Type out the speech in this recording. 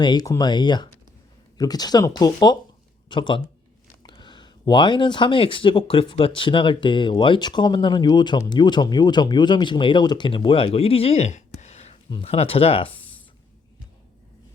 A, A야. 이렇게 찾아놓고 어? 잠깐. Y는 3의 x제곱 그래프가 지나갈 때 y축하고 만나는 요 점, 요 점, 요 점, 요 점이 지금 A라고 적혀있네. 뭐야, 이거 1이지? 하나 찾았어.